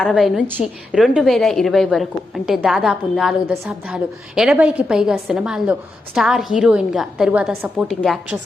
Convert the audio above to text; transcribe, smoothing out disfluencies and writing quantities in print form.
60 నుంచి 2020 వరకు అంటే దాదాపు 4 దశాబ్దాలు 80కి పైగా సినిమాల్లో స్టార్ హీరోయిన్గా, తరువాత సపోర్టింగ్ యాక్ట్రెస్.